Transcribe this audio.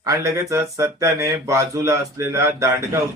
आणि लगेचच सत्याने बाजूला असलेला दांडका.